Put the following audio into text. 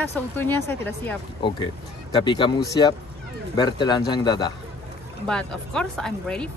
Seutuhnya saya tidak siap. Oke. Tapi kamu siap bertelanjang dada? But of course I'm ready.